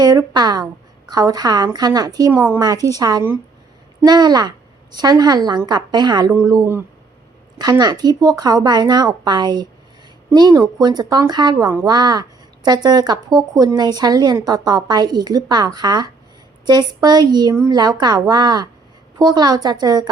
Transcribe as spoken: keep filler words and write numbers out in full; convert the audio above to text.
หรือเปล่า เขาถามขณะที่มองมาที่ฉัน แน่ล่ะ ฉันหันหลังกลับไปหาลุงลุง ขณะที่พวกเขาบายหน้าออกไป นี่หนูควรจะต้องคาดหวังว่าจะเจอกับพวกคุณในชั้นเรียนต่อๆไปอีกหรือเปล่าคะ เจสเปอร์ยิ้มแล้วกล่าวว่า พวกเราจะเจอกับ